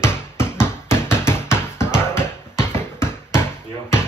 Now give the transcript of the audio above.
Jo.